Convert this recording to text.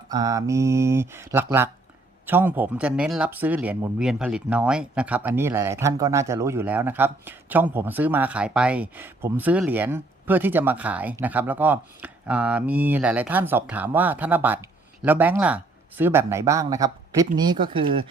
มีหลักๆ ช่องผมจะเน้นรับซื้อเหรียญหมุนเวียนผลิตน้อยนะครับ อันนี้หลาย ๆ ท่านก็น่าจะรู้อยู่แล้วนะครับ ช่องผมซื้อมาขายไป ผมซื้อเหรียญเพื่อที่จะมาขายนะครับ แล้วก็ มีหลาย ๆ ท่านสอบถามว่าธนบัตรแล้วแบงค์ล่ะ ซื้อแบบไหนบ้างนะครับ คลิปนี้ก็คือ